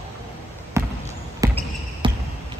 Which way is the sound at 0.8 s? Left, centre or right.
Centre.